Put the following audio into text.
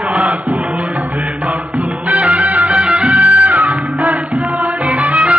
عكل مرصود. مرصود.